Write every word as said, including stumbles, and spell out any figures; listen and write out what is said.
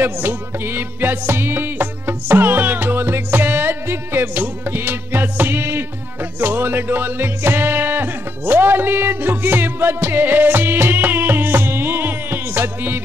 भूखी प्यासी डोल डोल के दिखे, भूखी प्यासी डोल डोल के होली दुखी बतेरी। कती।